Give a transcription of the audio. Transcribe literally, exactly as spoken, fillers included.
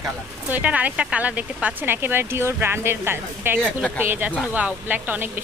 তো এটার আরেকটা কালার দেখতে পাচ্ছেন, একেবারে ডিওর ব্র্যান্ডের ব্যাগগুলো পেয়ে যাচ্ছেন। ওয়াও, ব্ল্যাকটা অনেক বেশি।